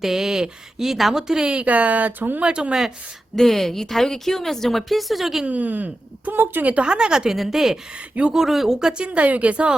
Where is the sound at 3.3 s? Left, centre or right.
Centre.